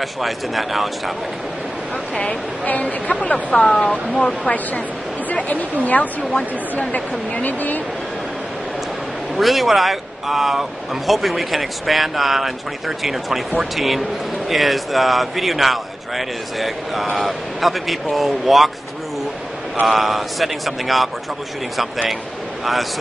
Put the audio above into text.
Specialized in that knowledge topic. Okay, and a couple of more questions. Is there anything else you want to see on the community? Really what I'm hoping we can expand on in 2013 or 2014 is the video knowledge, right? Is helping people walk through setting something up or troubleshooting something so